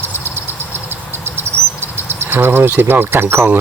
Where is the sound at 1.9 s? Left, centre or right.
Right.